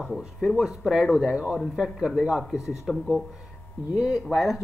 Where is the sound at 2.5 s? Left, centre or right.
Left.